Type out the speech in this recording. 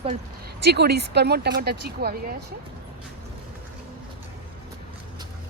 ચીકુડીસ પર મોટા મોટા ચીકુ આવી ગયા છે.